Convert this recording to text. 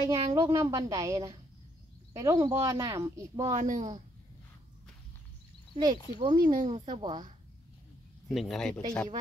ย่างลงนำบันไดนะ ไปลงบ่อน้ำอีกบ่อหนึ่ง เลขสิบ่มีหนึ่งซะบ่ หนึ่งอะไรเบิกทรัพย์ ตีว่า